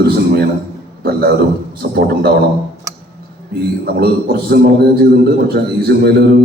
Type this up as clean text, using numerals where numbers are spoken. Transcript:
ഒരു സിനിമയാണ്. അപ്പം എല്ലാവരും സപ്പോർട്ട് ഉണ്ടാവണം. ഈ നമ്മൾ കുറച്ച് സിനിമകളൊക്കെ ഞാൻ ചെയ്തിട്ടുണ്ട്. പക്ഷേ ഈ സിനിമയിലൊരു